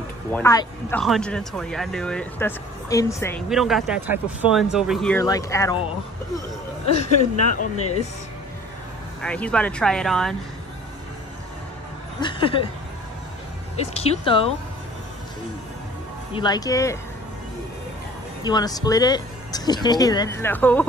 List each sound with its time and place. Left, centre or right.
0.3 s speech: centre
7.5 s speech: left
9.2 s speech: centre
12.2 s speech: centre
13.9 s speech: centre
16.3 s speech: centre
18.4 s speech: centre